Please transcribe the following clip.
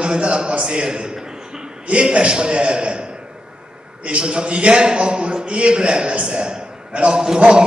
Amit el akarsz érni. Képes vagy erre? És hogyha igen, akkor ébren leszel. Mert akkor van.